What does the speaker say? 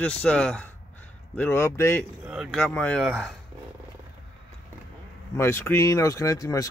Just a little update. I got my screen. I was connecting my